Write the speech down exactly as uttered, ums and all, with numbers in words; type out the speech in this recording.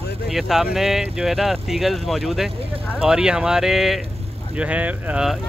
ये सामने जो है ना सीगल्स मौजूद है और ये हमारे जो है।